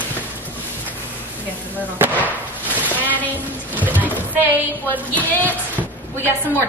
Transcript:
We got the little padding to keep it nice and safe. What we get? We got some more